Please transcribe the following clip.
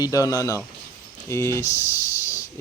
Daw na ano is.